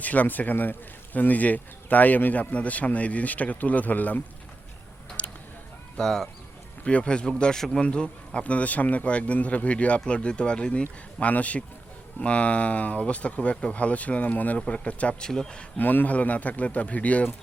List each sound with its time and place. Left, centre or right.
0.0 s speech: left
5.2 s a sound: left
6.0 s speech: centre
11.2 s speech: left
15.2 s speech: centre
15.8 s speech: left